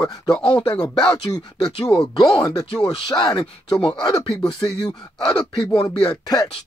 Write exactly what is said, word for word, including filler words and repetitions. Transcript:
The only thing about you that you are glowing, that you are shining. So when other people see you, other people want to be attached.